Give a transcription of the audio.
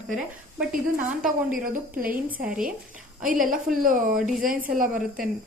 But ಇದು ನಾನು ತಗೊಂಡಿರೋದು ಪ್ಲೈನ್ ಸ್ಯಾರಿ. ಇಲ್ಲೆಲ್ಲ ಫುಲ್ ಡಿಸೈನ್ಸ್ ಎಲ್ಲ ಬರುತ್ತೆ.